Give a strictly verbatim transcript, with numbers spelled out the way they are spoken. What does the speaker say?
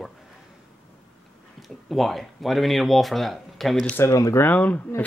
Why? Why do we need a wall for that? Can't we just set it on the ground? No.